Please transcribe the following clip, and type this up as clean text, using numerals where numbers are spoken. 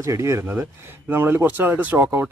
ചെടി വരുന്നത്. ഇത് നമ്മളിൽ കുറച്ച് നാളായിട്ട് സ്റ്റോക്ക് ഔട്ട്.